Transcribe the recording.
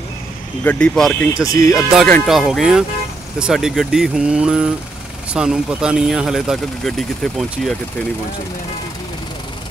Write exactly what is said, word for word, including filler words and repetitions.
گڈی پارکنگ چ اسیں ادھا گھنٹہ ہو گئے آ تے ساڈی گڈی ہن سانوں پتہ نہیں آ ہلے تک گڈی کتھے پہنچی آ، کتھے نہیں پہنچی۔